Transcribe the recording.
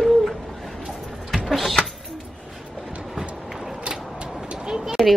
Push.